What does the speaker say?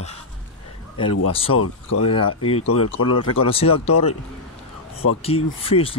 El Guasón, con el reconocido actor Joaquín Phoenix.